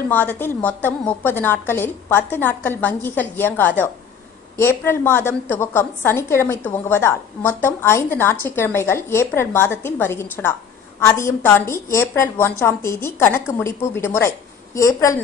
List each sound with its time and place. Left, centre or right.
0.1 s a woman's voice: centre